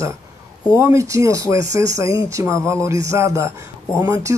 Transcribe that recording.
O homem tinha sua essência íntima valorizada. O romantismo.